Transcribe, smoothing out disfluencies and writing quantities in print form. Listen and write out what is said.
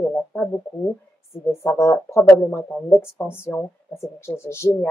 Il n'y en a pas beaucoup, mais ça va probablement être en expansion. C'est quelque chose de génial.